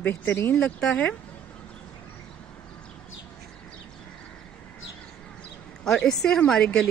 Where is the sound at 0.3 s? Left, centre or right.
Left.